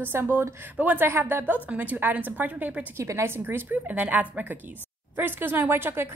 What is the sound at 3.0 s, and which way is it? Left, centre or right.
A woman's voice, right.